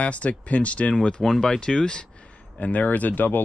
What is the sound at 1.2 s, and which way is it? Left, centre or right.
Speech, centre.